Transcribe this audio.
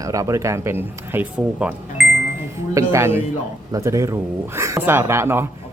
รับบริการเป็น HIFU ก่อน เป็นการ เราจะได้รู้ สาระเนาะ